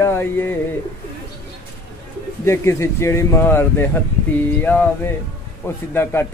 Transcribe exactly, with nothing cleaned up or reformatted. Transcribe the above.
आइए, जे किसी चिड़ी मार दे हत्थी आवे, वो सीधा कट।